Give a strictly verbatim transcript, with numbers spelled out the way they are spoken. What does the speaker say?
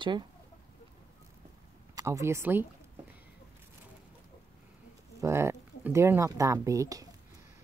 Obviously, but they're not that big.